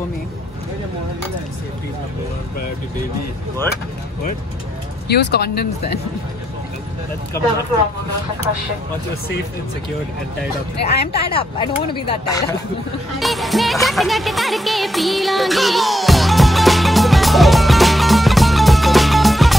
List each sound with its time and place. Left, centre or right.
5.0 s speech: left
10.9 s speech: left
11.2 s speech: centre
13.2 s music: centre